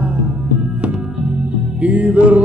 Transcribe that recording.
Über.